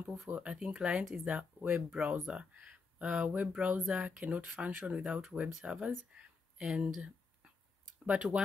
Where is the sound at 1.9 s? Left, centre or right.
Centre.